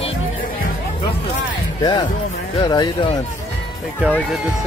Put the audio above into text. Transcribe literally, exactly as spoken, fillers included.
Yeah, good. How you doing? Hey, Kelly, good to see